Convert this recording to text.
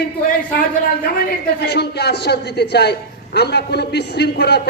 কিন্তু এই শাহজালাল ইয়ামানির দেশে প্রশাসনকে আশ্বাস দিতে চাই, আমরা কোনো বিশৃঙ্খলা।